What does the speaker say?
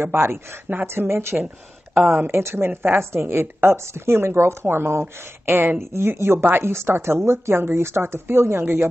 Body. Not to mention intermittent fasting, it ups human growth hormone, and your body, you start to look younger, you start to feel younger, your